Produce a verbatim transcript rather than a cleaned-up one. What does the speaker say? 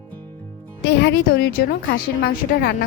তেহারি তৈরির জন্য খাসির মাংসটা রান্না।